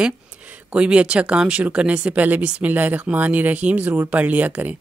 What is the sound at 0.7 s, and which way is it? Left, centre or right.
Speech, centre.